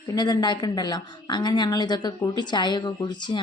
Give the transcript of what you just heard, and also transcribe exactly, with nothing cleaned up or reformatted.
പിന്നെ ഇതുണ്ടാക്കണ്ടല്ലോ. അങ്ങനെ ഞങ്ങളിതൊക്കെ കൂട്ടി ചായയൊക്കെ കുടിച്ച്.